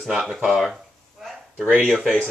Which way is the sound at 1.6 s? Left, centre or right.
Right.